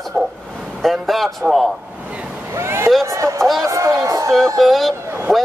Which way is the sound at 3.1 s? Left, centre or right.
Right.